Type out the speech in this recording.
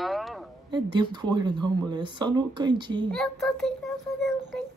Não é dentro do olho não, mulher. É só no cantinho. Eu tô tentando fazer um cantinho.